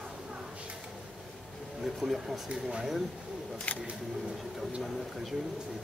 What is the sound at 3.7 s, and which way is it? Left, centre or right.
Speech, left.